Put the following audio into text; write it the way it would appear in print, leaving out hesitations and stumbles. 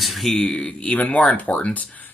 to be even more important.